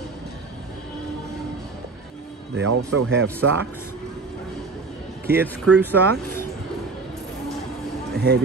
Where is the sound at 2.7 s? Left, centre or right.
Right.